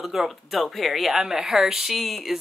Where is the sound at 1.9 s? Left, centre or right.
Centre.